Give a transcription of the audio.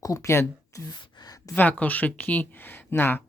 Kupię dwa koszyki na